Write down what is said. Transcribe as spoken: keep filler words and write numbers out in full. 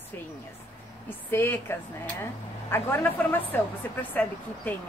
Feinhas e secas, né? Agora na formação, você percebe que tem